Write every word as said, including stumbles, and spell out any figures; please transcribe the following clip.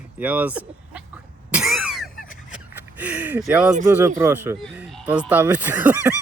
Я вас. Я вас дуже прошу поставити.